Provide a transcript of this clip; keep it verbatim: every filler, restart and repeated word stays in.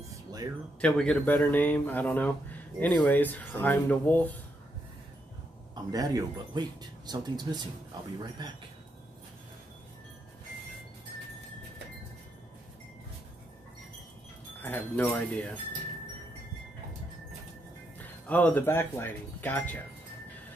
Lair? Till we get a better name, I don't know. Wolf. Anyways, I'm the Wolf. I'm Daddy-O, but wait, something's missing. I'll be right back. I have no idea. Oh, the backlighting. Gotcha.